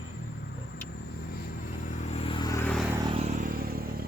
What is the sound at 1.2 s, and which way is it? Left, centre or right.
Vehicle, left.